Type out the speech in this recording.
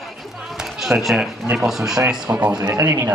Trzecie nieposłuszeństwo powoduje eliminację.